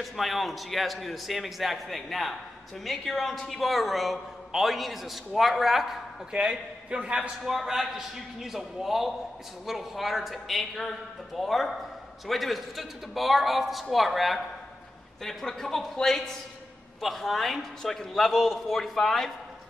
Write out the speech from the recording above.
My own, so you guys can do the same exact thing. Now, to make your own T-bar row, all you need is a squat rack, okay? If you don't have a squat rack, just you can use a wall. It's a little harder to anchor the bar. So what I do is just took the bar off the squat rack, then I put a couple plates behind so I can level the 45.